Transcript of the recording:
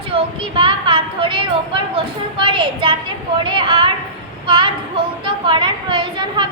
চৌকি বা পাথরের ওপর গোসল করে, যাতে পরে আর পা ধৌত করার প্রয়োজন হবে।